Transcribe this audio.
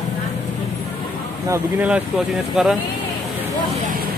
Nah, beginilah situasinya sekarang.